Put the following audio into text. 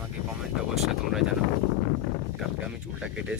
আমাকে কমেন্ট অবশ্যই তোমরা জানাও। কালকে আমি চুলটা কেটে।